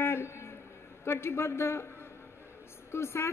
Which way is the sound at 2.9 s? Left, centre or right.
Left.